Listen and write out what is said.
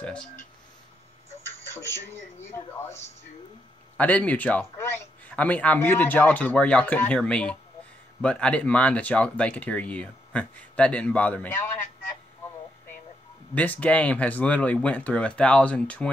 But shouldn't you have muted us too? I did mute y'all. Great. I mean, I muted y'all to where y'all couldn't hear me. But I didn't mind that they could hear you. That didn't bother me. Now I have to act normal, damn it. This game has literally went through 1,020.